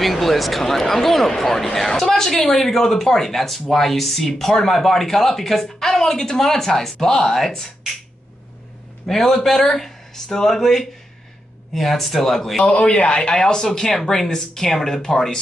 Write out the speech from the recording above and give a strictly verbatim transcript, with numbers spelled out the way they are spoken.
BlizzCon. I'm going to a party now. So I'm actually getting ready to go to the party. That's why you see part of my body cut off, because I don't want to get demonetized. But my hair look better? Still ugly? Yeah, it's still ugly. Oh, oh yeah, I, I also can't bring this camera to the party.